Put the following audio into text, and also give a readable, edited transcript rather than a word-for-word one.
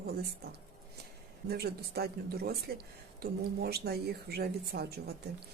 Листа. Вони вже достатньо дорослі, тому можна їх вже відсаджувати.